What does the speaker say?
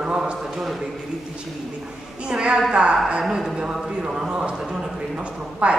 Nuova stagione dei diritti civili. In realtà noi dobbiamo aprire una nuova stagione per il nostro paese.